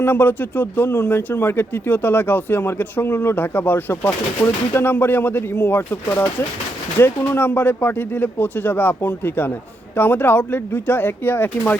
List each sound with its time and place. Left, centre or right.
0.0 s speech: left